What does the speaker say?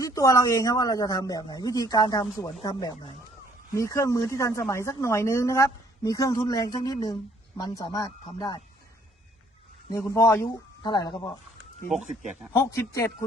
ที่ตัวเราเองครับว่าเราจะทำแบบไหน วิธีการทำสวนทำแบบไหน มีเครื่องมือที่ทันสมัยสักหน่อยนึงนะครับ มีเครื่องทุนแรงสักนิดนึงมันสามารถทำได้ นี่คุณพ่ออายุเท่าไหร่แล้วครับพ่อ 67ฮะ 67คุณ